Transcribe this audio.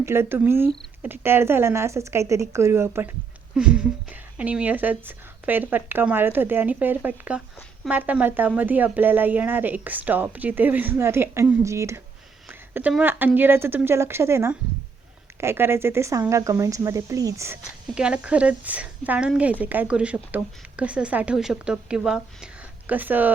म्हटलं तुम्ही रिटायर झाला ना, असंच काहीतरी करू आपण. आणि मी असंच फेरफटका मारत होते आणि फेरफटका मारता मारता मध्ये आपल्याला येणार एक स्टॉप, जिथे दिसणारे अंजीर. तर त्यामुळे अंजिराचं तुमच्या लक्षात आहे ना, काय करायचं ते सांगा कमेंट्समध्ये प्लीज, की मला खरंच जाणून घ्यायचं आहे काय करू शकतो, कसं साठवू शकतो किंवा कसं.